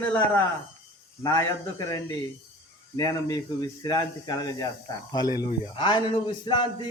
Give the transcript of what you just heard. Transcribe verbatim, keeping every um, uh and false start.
జనులారా, నా యొద్దకు రండి, నేను మీకు విశ్రాంతి కలగజేస్తాను. హల్లెలూయా. ఆయనను విశ్రాంతి.